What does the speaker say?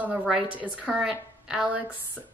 On the right is current Alex.